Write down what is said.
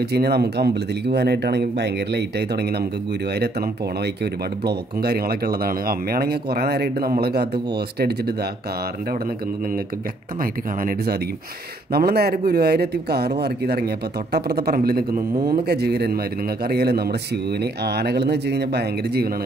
വെച്ച് കഴിഞ്ഞാൽ നമുക്ക് അമ്പലത്തിലേക്ക് പോകാനായിട്ടാണെങ്കിൽ ഭയങ്കര ലേറ്റായി തുടങ്ങി. നമുക്ക് ഗുരുവായൂർ എത്തണം. പോണ വഴിക്ക് ഒരുപാട് ബ്ലോക്കും കാര്യങ്ങളൊക്കെ ഉള്ളതാണ്. അമ്മയാണെങ്കിൽ കുറേ നേരമായിട്ട് നമ്മളെ കാത്ത് പോസ്റ്റ് അടിച്ചിട്ട് ഇതാ കാറിന്റെ അവിടെ നിൽക്കുന്നത് നിങ്ങൾക്ക് വ്യക്തമായിട്ട് കാണാനായിട്ട് സാധിക്കും. നമ്മൾ നേരെ ഗുരുവായൂരെത്തി കാറ് പാർക്ക് ചെയ്ത് ഇറങ്ങിയപ്പോൾ തൊട്ടപ്പുറത്തെ പറമ്പിൽ നിൽക്കുന്ന 3 ഗജവീരന്മാർ. നിങ്ങൾക്കറിയാലോ നമ്മുടെ ശിവന് ആനകളെന്ന് വെച്ച് കഴിഞ്ഞാൽ ഭയങ്കര ജീവനാണ്.